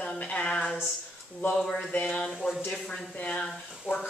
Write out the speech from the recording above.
Them as lower than or different than or